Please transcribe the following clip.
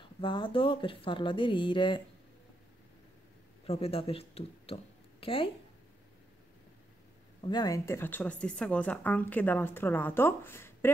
Vado per farlo aderire proprio dappertutto, ok? Ovviamente faccio la stessa cosa anche dall'altro lato.